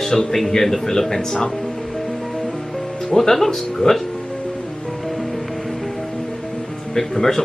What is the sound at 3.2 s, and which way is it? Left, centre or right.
Speech, centre.